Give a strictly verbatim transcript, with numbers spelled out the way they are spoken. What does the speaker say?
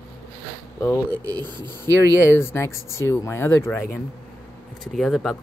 Well, here he is next to my other dragon, next to the other Baku.